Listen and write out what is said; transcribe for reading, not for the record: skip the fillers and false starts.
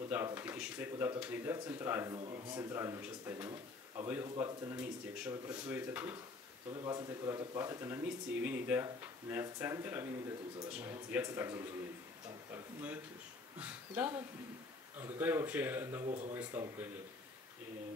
Податок, тільки що цей податок не йде в центральну частину, а ви його платите на місці. Якщо ви працюєте тут, то ви, власне, цей податок платите на місці, і він йде не в центр, а він йде тут залишається. Я це так зрозумів. Так. Ну, я теж. Да. А какая вообще налоговая ставка идет?